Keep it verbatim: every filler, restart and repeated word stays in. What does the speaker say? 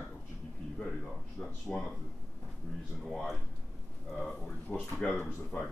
Of G D P, very large. That's one of the reasons why, uh, or it goes together with the fact.